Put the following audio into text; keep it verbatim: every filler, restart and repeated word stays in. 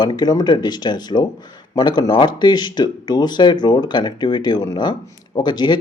One kilometre డిస్టెన్స్లో మనకు north east two side road connectivity ఉన్న ఒక జిహెచ్.